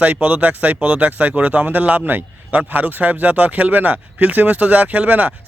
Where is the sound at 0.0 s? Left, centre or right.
Right.